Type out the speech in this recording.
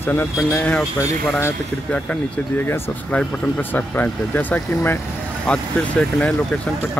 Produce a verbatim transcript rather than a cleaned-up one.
Channel पर नए हैं और पहली बार आए हैं तो कृपया कर नीचे दिए गए सब्सक्राइब बटन पर सब्सक्राइब करें। जैसा कि मैं आज फिर से एक नए लोकेशन पर।